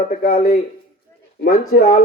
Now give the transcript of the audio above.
బ్రతకాలి, మంచి.